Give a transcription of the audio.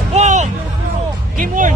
Oh! Game on!